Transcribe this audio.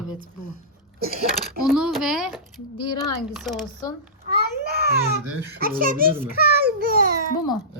Evet, bu. Onu ve diğeri hangisi olsun? Diğeri de şu olabilir mi? Kaldı. Bu mu?